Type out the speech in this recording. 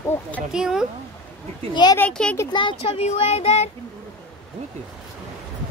आती हूँ। ये देखिए कितना अच्छा व्यू है इधर।